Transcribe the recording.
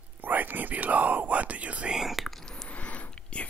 Write me below what do you think. If